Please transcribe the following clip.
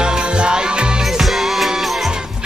Legalize it.